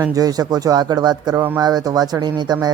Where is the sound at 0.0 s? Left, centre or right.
Centre.